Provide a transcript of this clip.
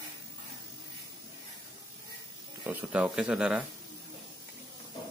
Kalau sudah oke saudara.